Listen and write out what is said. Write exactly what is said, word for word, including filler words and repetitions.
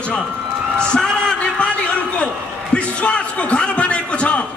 छ, सारा नेपालीहरूको विश्वासको घर बनेको छ।